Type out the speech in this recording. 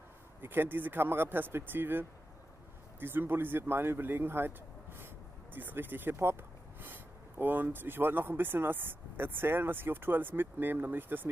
Ihr kennt diese Kameraperspektive, die symbolisiert meine Überlegenheit. Die ist richtig Hip-Hop. Und ich wollte noch ein bisschen was erzählen, was ich auf Tour alles mitnehme, damit ich das nicht